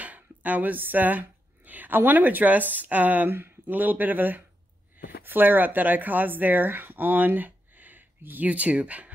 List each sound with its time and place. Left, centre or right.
0.0 s speech: right